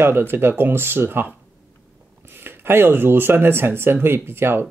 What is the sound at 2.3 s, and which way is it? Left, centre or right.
Speech, right.